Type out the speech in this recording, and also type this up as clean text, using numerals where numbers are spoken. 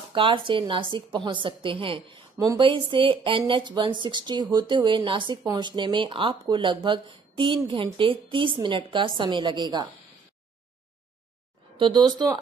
Car से नासिक पहुंच सकते हैं। मुंबई से NH 160 होते हुए नासिक पहुंचने में आपको लगभग 3 घंटे 30 मिनट का समय लगेगा। तो दोस्तों,